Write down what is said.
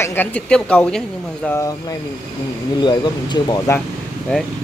Gắn trực tiếp vào cầu nhé, nhưng mà giờ hôm nay mình lười quá mình chưa bỏ ra. Đấy.